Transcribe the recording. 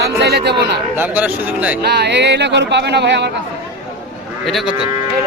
দাম চাইলে দেবো না। দাম করার সুযোগ নাই। না, এইলা গরু পাবে না ভাই আমার কাছে। এটা কত?